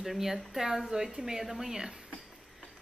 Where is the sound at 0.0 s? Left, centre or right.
Centre.